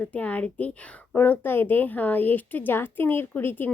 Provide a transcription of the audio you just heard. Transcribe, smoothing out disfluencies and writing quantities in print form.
ಆ ರೀತಿ ಒಣಗ್ತಾ ಇದೆ. ಎಷ್ಟು ಜಾಸ್ತಿ ನೀರು ಕುಡಿತೀನಿ.